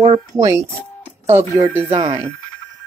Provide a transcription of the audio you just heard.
Points of your design.